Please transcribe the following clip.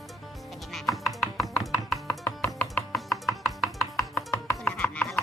เพิ่นเฮ็ดมา คุณภาพน่าจะ